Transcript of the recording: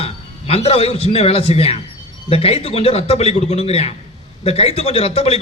மந்திரவாதி ஒரு சின்ன வேலை செய்வேன். இந்த கைத்து கொஞ்சம் ரத்த பலி கொடுக்கணுங்கிறேன். இந்த கைத்து கொஞ்சம் ரத்த பலி.